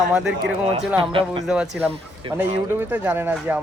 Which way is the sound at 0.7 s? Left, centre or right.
Centre.